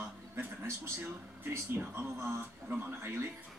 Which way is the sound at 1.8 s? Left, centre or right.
Right.